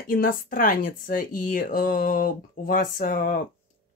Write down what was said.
Иностранец, и у вас